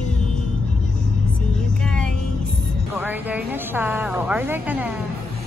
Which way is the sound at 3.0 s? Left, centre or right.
Centre.